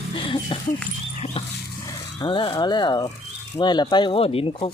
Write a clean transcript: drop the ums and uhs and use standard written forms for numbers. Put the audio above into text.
เอาแล้ว เอาแล้ว เมื่อยละไป โอ้ ดินคุก